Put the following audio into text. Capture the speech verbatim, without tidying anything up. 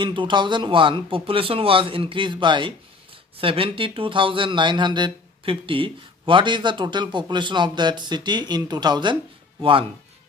In two thousand one, population was increased by seventy-two thousand nine hundred fifty. What is the total population of that city in two thousand one?